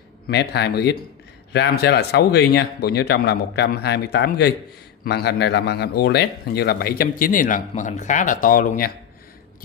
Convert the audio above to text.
Mate 20X. RAM sẽ là 6 GB nha, bộ nhớ trong là 128 GB. Màn hình này là màn hình OLED, hình như là 7.9 inch lần, màn hình khá là to luôn nha.